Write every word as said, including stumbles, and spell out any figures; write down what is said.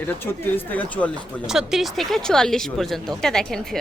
এটা ছত্রিশ থেকে চুয়াল্লিশ পর্যন্ত। ছত্রিশ থেকে চুয়াল্লিশ পর্যন্ত। এটা দেখেন।